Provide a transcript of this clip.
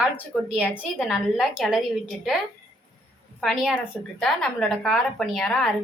தாளித்து கொட்டியாச்சு. இதை நல்லா கிளறி விட்டுட்டு பணியாரம் சுட்டுட்டா நம்மளோட கார பணியாரம்.